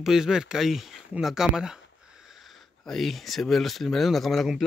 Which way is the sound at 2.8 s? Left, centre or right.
Centre.